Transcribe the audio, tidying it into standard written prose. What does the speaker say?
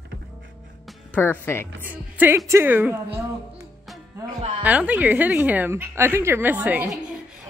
Perfect. Take two. I don't think you're hitting him. I think you're missing.